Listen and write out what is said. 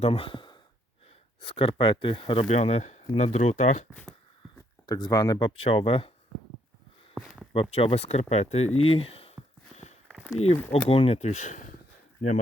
Skarpety robione na drutach, tak zwane babciowe skarpety i ogólnie to już nie ma.